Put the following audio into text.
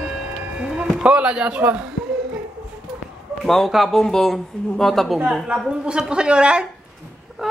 Hola, Joshua. Vamos a buscar Bum Bum. ¿Dónde está Bum Bum? La Bum Bum se puso a llorar.